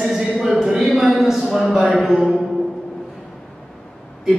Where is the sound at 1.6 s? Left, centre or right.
Right.